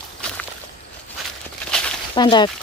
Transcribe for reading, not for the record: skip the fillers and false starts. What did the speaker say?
Ban đầu.